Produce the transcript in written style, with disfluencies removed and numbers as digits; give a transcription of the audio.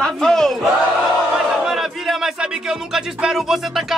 Oh, faz as maravilha, mas sabe que eu nunca te espero, você tá.